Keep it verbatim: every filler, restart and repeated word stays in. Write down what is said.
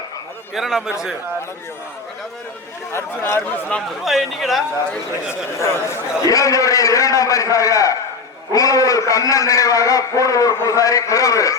இரண்டாம் பரிசு அர்ஜுன் ஆர்மி சுண்ணாம்பு. இளஞ்சோடியில் இரண்டாம் பரிசாக குமரூர் கண்ணன் நினைவாக கூடலூர் பூசாரி பிரபு.